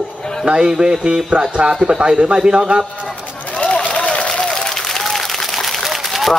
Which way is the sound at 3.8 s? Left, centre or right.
Left.